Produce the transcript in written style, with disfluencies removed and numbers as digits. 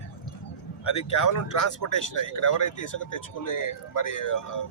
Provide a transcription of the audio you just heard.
అది కేవలం ట్రాన్స్పోర్టేషన్. ఇక్కడ ఎవరైతే ఇసుక తెచ్చుకుని మరి.